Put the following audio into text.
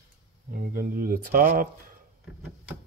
And we're gonna do the top.